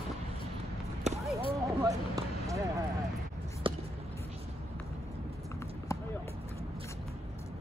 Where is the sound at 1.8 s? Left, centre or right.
Centre.